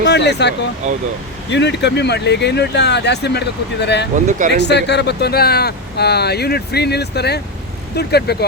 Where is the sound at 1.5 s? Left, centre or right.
Left.